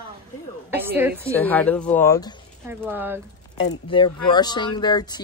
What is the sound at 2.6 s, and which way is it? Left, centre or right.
Speech, centre.